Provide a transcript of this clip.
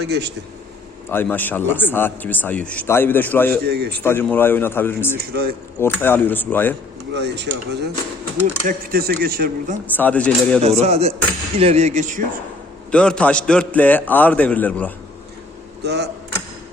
Geçti. Ay maşallah, Gördün mü? saat gibi sayıyor. Şu dayı bir de şurayı Üçlüye geçti. ustacım orayı oynatabilir misin? Şimdi şurayı Ortaya alıyoruz burayı. Burayı şey yapacağız. Bu tek vitese geçer buradan. Sadece ileriye doğru. Sade ileriye geçiyor. 4H 4L ağır devirler bura. Daha.